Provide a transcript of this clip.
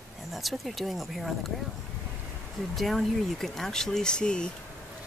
And that's what they're doing over here on the ground. So down here you can actually see.